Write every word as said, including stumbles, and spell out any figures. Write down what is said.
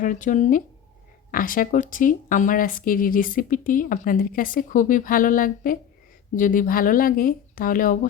জন্যে। আশা করছি আমার আজকের এই রেসিপিটি আপনাদের কাছে খুবই ভালো লাগবে। যদি ভালো লাগে তাহলে অবশ্যই।